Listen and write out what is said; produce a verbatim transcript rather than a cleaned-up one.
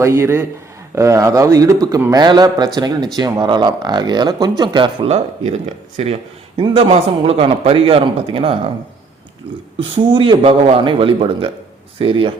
வயிறு, அதாவது இடுப்புக்கு மேலே பிரச்சனைகள் நிச்சயம் வரலாம். ஆகையால் கொஞ்சம் கேர்ஃபுல்லாக இருங்க, சரியா? இந்த மாதம் உங்களுக்கான பரிகாரம் பார்த்தீங்கன்னா சூரிய பகவானை வழிபடுங்க, சரியா?